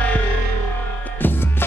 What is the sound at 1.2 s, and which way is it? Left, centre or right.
Music, left.